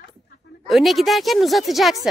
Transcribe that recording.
Öne giderken uzatacaksın.